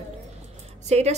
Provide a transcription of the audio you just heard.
ସେଇଟା।